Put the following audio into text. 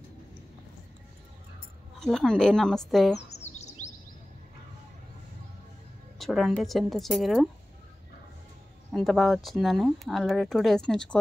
Hello అండి, నమస్తే. చూడండి చింత చిగురు ఎంత బాగా వచ్చిందని. ఆల్రెడీ 2 డేస్ నుంచి.